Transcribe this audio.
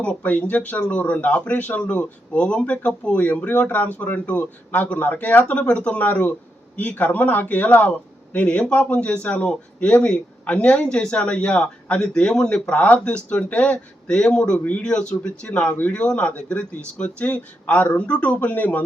30 ఇంజక్షన్లు, 2 ఆపరేషన్లు, ovum pickup, embryo transfer అంటూ నాకు నరకయాతన పెడుతున్నారు. ఈ కర్మ నాకేలా, నేనేం పాపం చేశాను, ఏమి అన్యాయం చేశానయ్యా అని దేవుణ్ణి ప్రార్థిస్తుంటే దేవుడు వీడియో చూపించి నా వీడియో నా దగ్గరికి తీసుకొచ్చి ఆ 2 ట్యూబుల్ని